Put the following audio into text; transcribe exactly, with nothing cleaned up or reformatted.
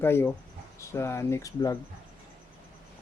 Kayo sa next vlog.